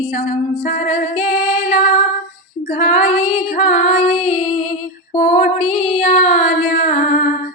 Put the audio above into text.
संसार केला. घाई घाई पोटी आल्या.